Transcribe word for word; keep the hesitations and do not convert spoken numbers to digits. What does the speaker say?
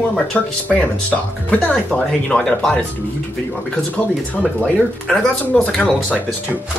My turkey Spam in stock. But then I thought, hey, you know, I gotta buy this to do a YouTube video on because it's called the Atomic Lighter, and I got something else that kind of looks like this too.